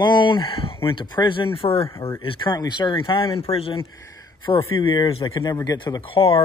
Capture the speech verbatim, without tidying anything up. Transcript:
Alone, went to prison for, or is currently serving time in prison for a few years. They could never get to the car.